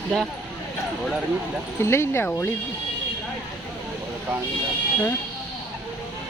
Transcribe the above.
ഇതാ. ഇല്ല ഇല്ല, ഓളി. കാണുന്നില്ല. ഏ?